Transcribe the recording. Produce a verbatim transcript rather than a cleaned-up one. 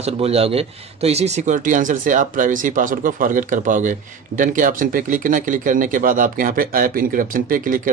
Password भूल जाओगे तो इसी सिक्योरिटी आंसर से आप प्राइवेसी पासवर्ड को फॉरगेट कर पाओगे। डन के ऑप्शन पे क्लिक करना। क्लिक करने के बाद आपके यहाँ पे ऐप इंक्रिप्शन पे क्लिक कर।